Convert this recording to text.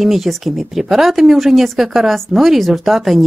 Химическими препаратами уже несколько раз, но результата нет.